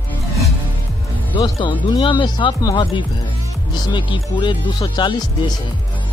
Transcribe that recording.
दोस्तों, दुनिया में 7 महाद्वीप है, जिसमें कि पूरे 240 देश हैं।